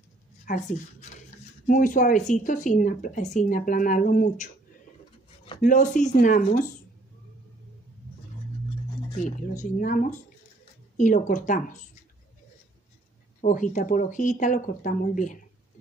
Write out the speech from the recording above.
Así, muy suavecito, sin aplanarlo mucho. Lo cisnamos, mire, lo cisnamos y lo cortamos. Hojita por hojita lo cortamos bien.